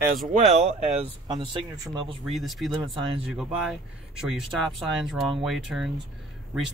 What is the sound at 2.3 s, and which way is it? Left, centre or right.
Speech, centre.